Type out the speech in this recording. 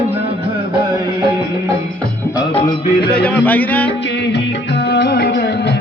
এটা হচ্ছে আমার ভাগিনা।